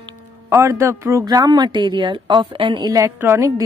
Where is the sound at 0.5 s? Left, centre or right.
Centre.